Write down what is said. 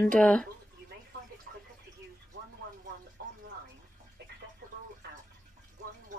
And You may find it quicker to use 111 online, accessible at